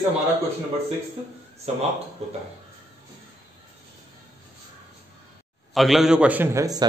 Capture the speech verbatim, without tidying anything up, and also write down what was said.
हमारा question number six समाप्त होता है। अगला जो क्वेश्चन है।